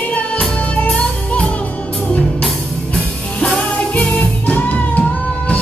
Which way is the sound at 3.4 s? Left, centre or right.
Left.